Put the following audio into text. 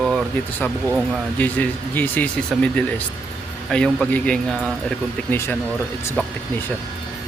Or dito sa buong GCC sa Middle East ay yung pagiging aircon technician or HVAC technician.